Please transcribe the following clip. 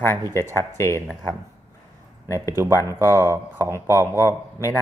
ข้างที่จะชัดเจนนะครับ ในปัจจุบันก็ของปลอมก็ไม่น่า